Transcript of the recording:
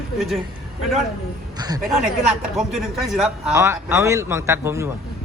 จริงๆไปนอน ไปนอนในตลาดตัดผมจุดหนึ่งตั้งสิครับ เอามีหมองตัดผมอยู่บ่